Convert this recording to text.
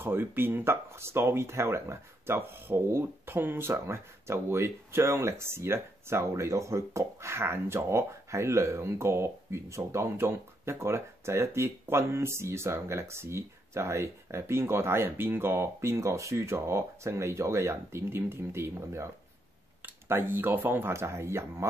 佢變得 storytelling 咧，就好通常咧就會將歷史咧就嚟到去局限咗喺兩個元素當中，一個咧就係一啲軍事上嘅歷史，就係邊個打贏邊個，邊個輸咗，勝利咗嘅人點點點點咁樣。第二個方法就係人物。